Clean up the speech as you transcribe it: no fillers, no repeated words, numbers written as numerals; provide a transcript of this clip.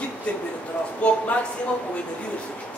جدا بين ال transport maximum وبين ال renal function.